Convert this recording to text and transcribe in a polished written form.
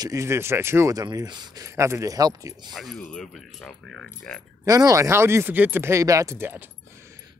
You did a straight true with them after they helped you. How do you live with yourself when you're in debt? No, and how do you forget to pay back the debt?